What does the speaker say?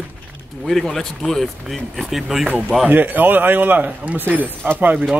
The way they gonna let you do it if they know you gonna buy it. Yeah, I ain't gonna lie. I'm gonna say this. I probably be the